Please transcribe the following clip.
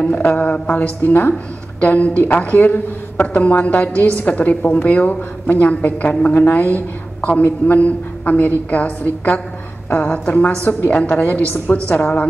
Palestina. Dan di akhir pertemuan tadi, Sekretari Pompeo menyampaikan mengenai komitmen Amerika Serikat, termasuk diantaranya disebut secara langsung.